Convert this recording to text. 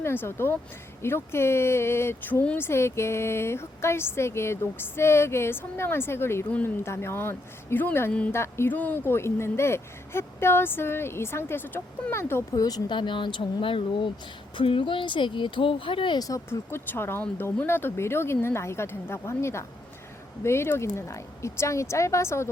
하면서도 이렇게 주홍색에 흑갈색에 녹색의 선명한 색을 이루고 있는데 햇볕을 이 상태에서 조금만 더 보여준다면 정말로 붉은색이 더 화려해서 불꽃처럼 너무나도 매력 있는 아이가 된다고 합니다. 매력 있는 아이. 입장이 짧아서도.